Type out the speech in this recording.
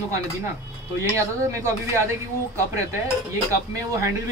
दुकानें थी ना, तो यही आता था। मेरे को अभी भी याद है कि वो कप रहता है, ये कप में वो हैंडल भी।